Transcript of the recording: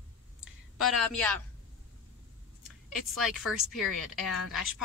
But yeah, it's like first period and I should